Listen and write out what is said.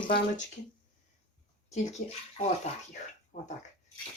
Баночки. Тільки отак їх. Отак.